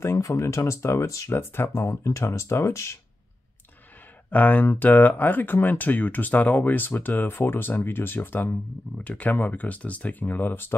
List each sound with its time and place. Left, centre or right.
0.2 s speech: left
4.3 s speech: left
8.9 s speech: left